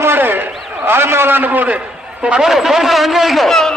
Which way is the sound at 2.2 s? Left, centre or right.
Centre.